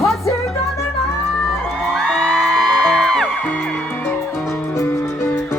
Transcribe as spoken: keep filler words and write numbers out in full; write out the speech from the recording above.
ขอเสียงดังได้ไหม